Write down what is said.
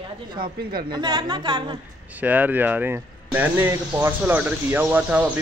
Shopping करने जा रहे हैं। शहर जा रहे हैं। मैंने एक पार्सल ऑर्डर किया हुआ था, अभी।